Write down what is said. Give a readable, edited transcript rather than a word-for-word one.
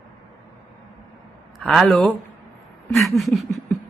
Halo?